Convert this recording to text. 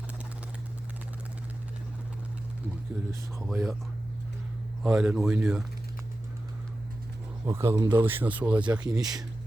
Bak görüyorsun, havaya halen oynuyor. Bakalım dalış nasıl olacak, iniş.